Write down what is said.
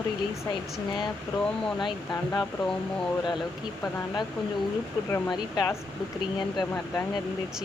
Release ஆயிடுச்சுங்க. ப்ரோமோனா இதாண்டா promo. ஓரளவுக்கு இப்போ தாண்டா கொஞ்சம் உருப்புடுற மாதிரி டாஸ்க் கொடுக்குறீங்கன்ற மாதிரி தாங்க இருந்துச்சு.